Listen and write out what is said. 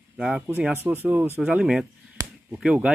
Para cozinhar seus alimentos. Porque o gás